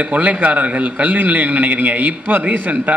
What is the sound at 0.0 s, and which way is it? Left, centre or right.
A man's voice, right.